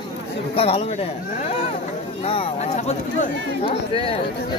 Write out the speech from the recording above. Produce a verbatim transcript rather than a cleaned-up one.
ভালো বেটে না।